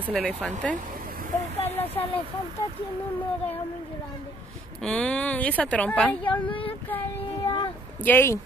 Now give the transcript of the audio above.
¿El elefante? Porque los elefantes tienen una oreja muy grande. ¿Y esa trompa? Ay, yo me quería. Jay.